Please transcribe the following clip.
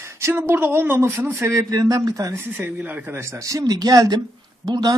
Şimdi burada olmamasının sebeplerinden bir tanesi sevgili arkadaşlar. Şimdi geldim. Buradan.